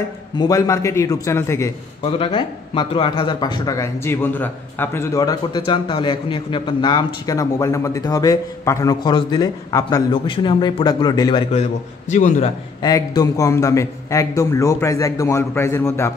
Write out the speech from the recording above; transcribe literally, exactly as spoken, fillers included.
Mobile market YouTube channel থেকে। কত টাকায়? মাত্র আট হাজার পাঁচশো টাকায়। জি বন্ধুরা, আপনি যদি অর্ডার করতে চান তাহলে এখনই এখনই আপনার নাম, ঠিকানা, মোবাইল নাম্বার দিতে হবে। পাঠানো খরচ দিলে আপনার লোকেশনে আমরা এই প্রোডাক্টগুলো ডেলিভারি করে দেবো। জি বন্ধুরা, একদম কম দামে, একদম লো প্রাইসে, একদম অল্প প্রাইসের মধ্যে।